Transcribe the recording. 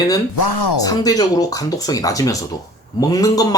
얘는 상대적으로 간독성이 낮으면서도 먹는 것만.